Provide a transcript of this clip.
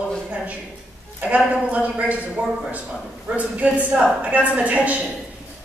Over the country. I got a couple lucky breaks as a war correspondent. Wrote some good stuff. I got some attention.